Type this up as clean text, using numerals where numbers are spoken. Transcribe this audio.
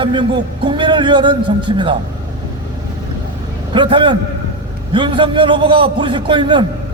대한민국 국민을 위하는 정치입니다. 그렇다면 윤석열 후보가 부르짖고 있는